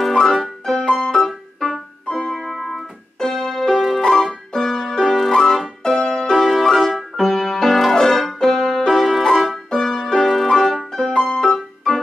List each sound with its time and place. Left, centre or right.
0.0 s piano: centre
2.1 s keyboard: centre
2.5 s music: centre
3.2 s keyboard: centre
5.0 s music: centre
6.3 s music: centre